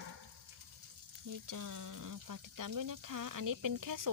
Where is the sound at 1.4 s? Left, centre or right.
Right.